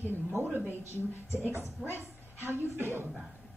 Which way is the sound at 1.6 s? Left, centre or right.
Left.